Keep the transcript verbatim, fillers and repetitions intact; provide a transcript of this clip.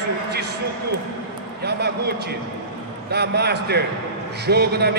Tsuko Yamaguchi, da Master, jogo na